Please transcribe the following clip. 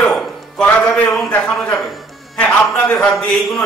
করা যাবে এবং দেখানো যাবে। হ্যাঁ, আপনাদের হাত দিয়ে এইগুলো।